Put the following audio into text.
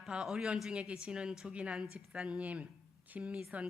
어려운 중에 계시는 조기난 집사님, 김미선